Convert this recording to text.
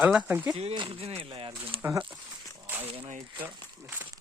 ಅಲ್ಲ ಸಂಕಿ? ಕ್ಯೂರಿಯಾಸಿಟಿನೇ ಇಲ್ಲ ಯಾರಿಗೂ. ಏನೋ ಇತ್ತು.